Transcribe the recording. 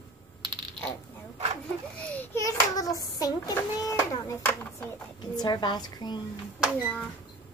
Oh, no. Here's a little sink in there. I don't know if you can see it. You can serve ice cream. Yeah.